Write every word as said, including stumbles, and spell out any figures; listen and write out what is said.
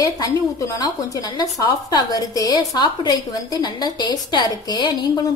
தண்ணி ஊற்றணும்னா கொஞ்சம் நல்லா சாஃப்டாக வருது. சாப்பிட்றதுக்கு வந்து நல்லா டேஸ்ட்டாக இருக்குது. நீங்களும்.